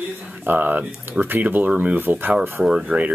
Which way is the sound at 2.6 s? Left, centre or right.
Centre.